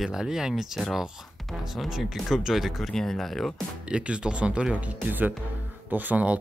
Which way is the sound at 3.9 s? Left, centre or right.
Centre.